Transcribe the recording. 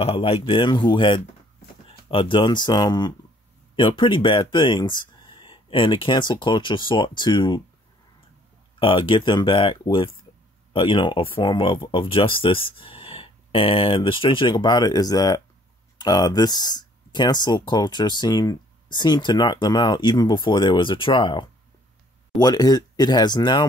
like them who had done some, pretty bad things, and the cancel culture sought to get them back with, a form of justice. And the strange thing about it is that this cancel culture seemed to knock them out even before there was a trial. What it has now